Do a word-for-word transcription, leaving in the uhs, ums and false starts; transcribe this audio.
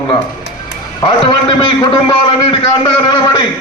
ఉన్నా. అటువంటి మీ కుటుంబాలన్నిటికీ అండగా నిలబడి.